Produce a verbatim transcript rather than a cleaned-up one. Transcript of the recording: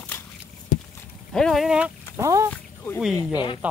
Thấy rồi đây nè. Đó. Ui giời, to.